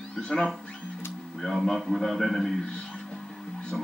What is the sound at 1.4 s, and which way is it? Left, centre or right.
A man's voice, centre.